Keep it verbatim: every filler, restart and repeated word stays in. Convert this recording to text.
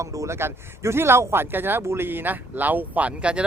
องดูแล้วกัน อยู่ที่เราขวัญกาญจนบุรีนะ เราขวัญกาญจน